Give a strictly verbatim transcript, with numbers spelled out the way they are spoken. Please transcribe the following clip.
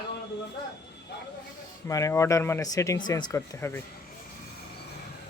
মানে অর্ডার মানে setting change করতে হবে।